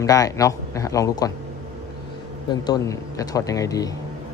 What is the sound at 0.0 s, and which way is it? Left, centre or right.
A man's voice, centre.